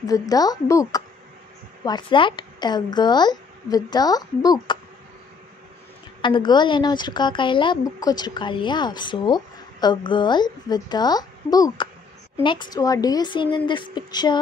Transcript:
With the book. What's that? A girl with the book. அந்த girl என்ன வச்சுருக்கா? கையில் book வச்சுருக்கா இல்லையா? So a girl with a book. Next, what do you see in this picture?